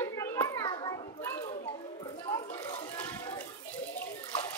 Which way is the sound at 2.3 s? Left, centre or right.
Left.